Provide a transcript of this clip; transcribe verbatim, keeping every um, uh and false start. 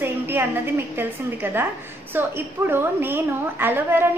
ఏంటి అన్నది మీకు తెలిసింది కదా. సో ఇప్పుడు నేను అలోవెరాని